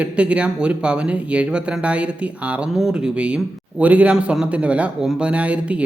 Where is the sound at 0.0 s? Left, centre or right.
Right.